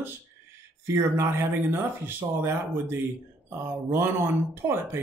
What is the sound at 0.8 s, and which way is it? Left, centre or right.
Speech, right.